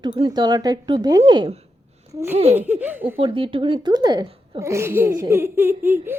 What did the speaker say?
একটুখানি তলাটা একটু ভেঙে, হ্যাঁ, উপর দিয়ে একটুখানি তুলে ওকে দিয়েছে।